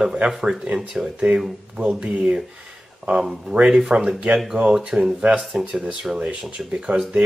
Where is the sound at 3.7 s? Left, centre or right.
Centre.